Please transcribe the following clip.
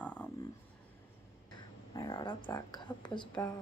I got up, that cup was about